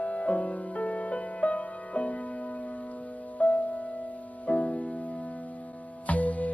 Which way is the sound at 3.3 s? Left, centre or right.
Left.